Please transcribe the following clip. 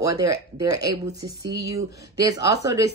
Or they're able to see you. There's also this